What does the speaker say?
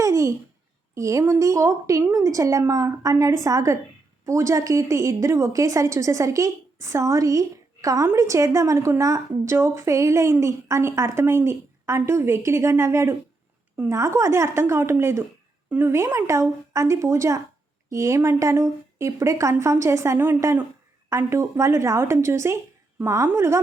అది ఏముంది, కోక్ టిన్ ఉంది చెల్లెమ్మ అన్నాడు సాగర్. పూజ కీర్తి ఇద్దరు ఒకేసారి చూసేసరికి సారీ, కామెడీ చేద్దామనుకున్నా జోక్ ఫెయిల్ అయింది అని అర్థమైంది అంటూ వెకిలిగా నవ్వాడు. నాకు అదే అర్థం కావటం లేదు, నువ్వేమంటావు అంది పూజ. ఏమంటాను, ఇప్పుడే కన్ఫర్మ్ చేశాను అంటాను అంటూ వాళ్ళు రావటం చూసి మామూలుగా.